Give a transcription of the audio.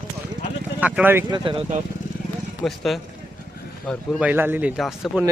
आकडा विकडा ठरवतो. मस्त भरपूर बैल आलेली, जास्त पण.